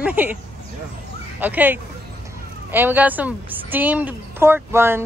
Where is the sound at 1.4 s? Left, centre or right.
Centre.